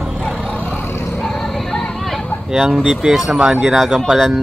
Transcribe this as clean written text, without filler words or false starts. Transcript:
Yung DPS naman, ginagampalan.